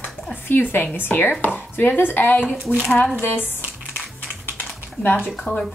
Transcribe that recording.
A few things here. So we have this egg, we have this magic color